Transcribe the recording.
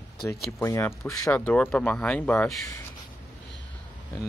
Tem que pôr puxador para amarrar embaixo.